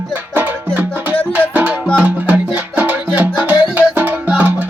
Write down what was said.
చెత్త పొడి చెత్త వేరు చేసుకుందాము. తడి చెత్త పొడి చెత్త వేరు చేసుకుందాము.